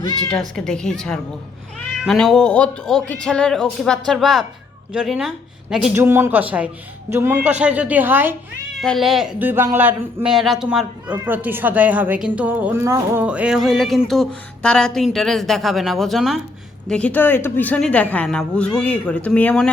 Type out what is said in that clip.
বিচিটা আজকে দেখেই ছাড়বো। মানে ও ও ও কি ছেলের, ও কি বাচ্চার বাপ জরিনা, নাকি জুম্মন কসাই? জুম্মন কসাই যদি হয় তাহলে দুই বাংলার মেয়েরা তোমার প্রতি সদয় হবে, কিন্তু অন্য এ হইলে কিন্তু তারা এত ইন্টারেস্ট দেখাবে না, বোঝো না? দেখি তো, এ তো পিছনই দেখায় না, বুঝবো কি করে? তো মেয়ে মনে।